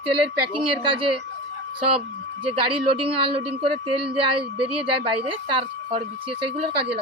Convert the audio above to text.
তেলের প্যাকিংয়ের কাজে, সব যে গাড়ি লোডিং আনলোডিং করে তেল যায়, বেরিয়ে যায় বাইরে, তার খড় বিছিয়ে সেইগুলোর কাজে।